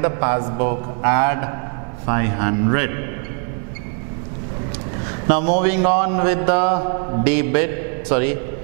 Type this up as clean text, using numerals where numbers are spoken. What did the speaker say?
The passbook, add 500. Now moving on with the debit, sorry,